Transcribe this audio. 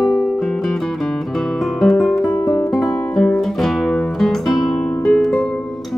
(no speech)